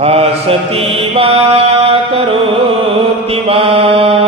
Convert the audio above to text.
Bhasati vā karoti vā.